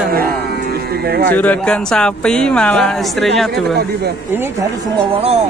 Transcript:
Istimewa. Juragan sapi malah istrinya dua. Ini dari Sumowono.